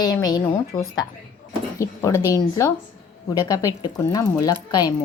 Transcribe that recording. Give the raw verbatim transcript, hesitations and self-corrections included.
ఏం వేయను, చూస్తా. ఇప్పుడు దీంట్లో ఉడకపెట్టుకున్న ములక్కాయ.